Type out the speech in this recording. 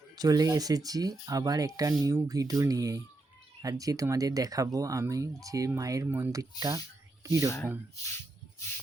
চলে এসেছি আবার একটা নিউ ভিডিও নিয়ে। আজকে তোমাদের দেখাবো আমি যে মায়ের মন্দিরটা কীরকম।